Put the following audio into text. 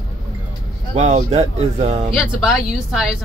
Wow, that is Yeah, to buy used tires.